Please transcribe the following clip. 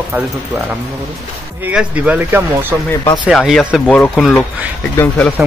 আজি ভ্লগটো আৰম্ভ কৰোঁ। সেই গাইজ, दिवाली का मौसम है, बस আহি আছে বৰষুণ লোক একদম ইফালে।